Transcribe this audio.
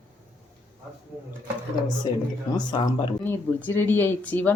தோசை எடுத்துக்குவோம். சாம்பார் பன்னீர் புர்ஜி ரெடி ஆயிடுச்சு.